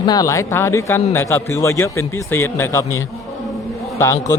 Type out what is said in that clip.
หน้าหลายตาด้วยกันนะครับ ถือว่าเยอะเป็นพิเศษนะครับนี่ ต่างคน